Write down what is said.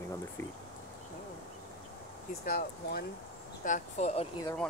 On their feet. Oh. He's got one back foot on either one.